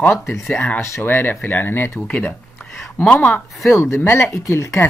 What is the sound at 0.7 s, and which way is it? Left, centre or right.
Speech, left.